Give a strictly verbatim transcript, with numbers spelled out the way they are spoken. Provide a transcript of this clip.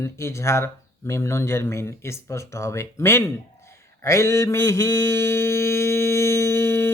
ইজহার, মিম নুন জের মিন, স্পষ্ট হবে। মিন ইলমিহি।